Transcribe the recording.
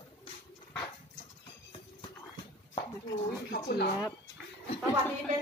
นะคะพี่เจี๊ยบ สวัสดีเป็น